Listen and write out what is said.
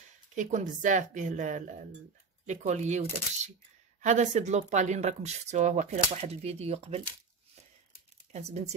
كيكون بزاف به les colliers وداك الشيء. هذا c'est de l'opaline، راكم شفتوه وقيله في واحد الفيديو قبل، كانت بنتي.